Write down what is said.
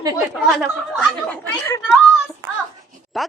Akala ko. Ano? Brain rot! Oh.